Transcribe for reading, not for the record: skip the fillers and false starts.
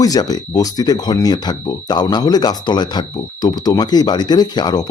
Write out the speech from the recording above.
কই যাবে? বস্তিতে ঘর নিয়ে থাকবো, তাও না হলে গাছতলায় থাকবো, তবু তোমাকে এই বাড়িতে রেখে আর।